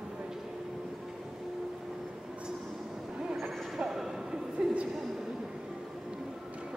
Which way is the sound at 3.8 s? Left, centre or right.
Centre.